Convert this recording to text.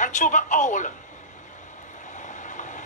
And true mi old.